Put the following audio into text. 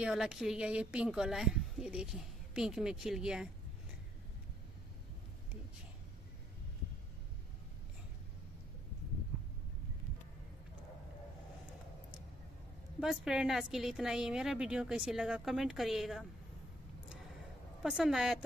ये वाला खिल गया, ये पिंक वाला है, ये देखिए पिंक में खिल गया है, देखिए। बस फ्रेंड आज के लिए इतना ही। मेरा वीडियो कैसे लगा कमेंट करिएगा, पसंद आया तो।